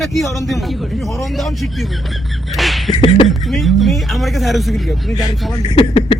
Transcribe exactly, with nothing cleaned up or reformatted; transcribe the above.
কি হরন দিমু? তুমি হরন দেওয়ান শিখতে হবে। তুমি তুমি আমার কাছে হারুছি কি? তুমি গাড়ি চালান।